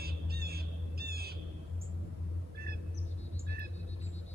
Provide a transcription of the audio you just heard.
(no speech)